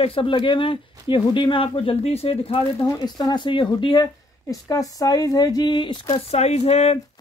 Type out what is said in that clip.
सब लगे हुए हैं। ये हुडी मैं आपको जल्दी से दिखा देता हूँ। इस तरह से ये हुडी है। इसका साइज़ है जी, इसका साइज़ है।